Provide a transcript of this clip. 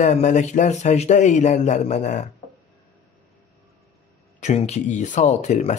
Mələklər səcdə eylərlər mənə. Çünki İsa.